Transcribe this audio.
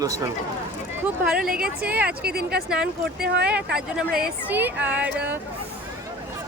স্নান করতে? খুব ভালো লেগেছে। আজকে দিনটা স্নান করতে হয়, তার জন্য আমরা এসেছি। আর।